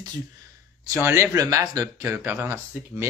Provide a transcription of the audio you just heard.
Tu enlèves le masque que le pervers narcissique met.